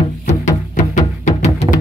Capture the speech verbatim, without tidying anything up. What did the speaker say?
(no speech)